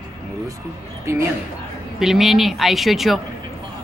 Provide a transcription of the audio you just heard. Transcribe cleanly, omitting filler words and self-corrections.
Русский. Пельмени. Пельмени. А еще что?